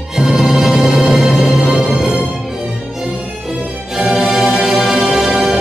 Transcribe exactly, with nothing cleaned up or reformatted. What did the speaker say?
(no speech)